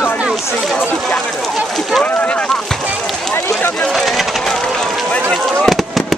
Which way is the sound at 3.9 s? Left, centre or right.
Centre.